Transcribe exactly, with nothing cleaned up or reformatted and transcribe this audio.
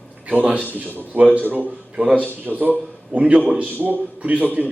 변화시키셔서 부활체로 변화시키셔서 옮겨버리시고 불이 섞인.